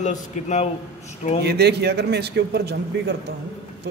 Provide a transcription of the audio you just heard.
कितना स्ट्रॉन्ग। ये देखिए, अगर मैं इसके ऊपर जंप भी करता हूँ तो।